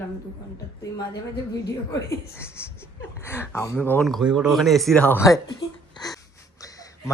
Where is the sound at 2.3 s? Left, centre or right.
Centre.